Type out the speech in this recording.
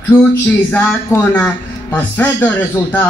Ključnih zakona, pa sve do rezultata.